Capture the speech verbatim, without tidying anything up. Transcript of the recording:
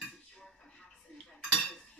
Secure from hacks and threats.